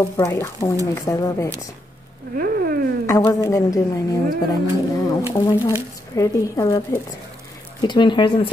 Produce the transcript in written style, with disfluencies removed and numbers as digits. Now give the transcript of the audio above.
Bright Halloween mix. I love it. I wasn't going to do my nails, but I might now. Oh my god, it's pretty. I love it. Between hers and